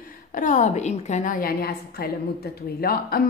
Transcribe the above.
راه بامكانها يعني غتبقى لمدة طويلة. اما.